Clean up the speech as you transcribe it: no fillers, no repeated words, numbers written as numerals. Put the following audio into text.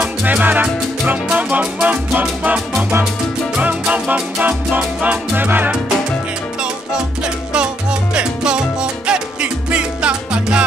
De vara, rom, bom, bom, bom, bom, bom, bom, bom, rom, bom, bom, bom, bom, bom, de vara. El tojo, el tojo, el tojo, invita a bailar.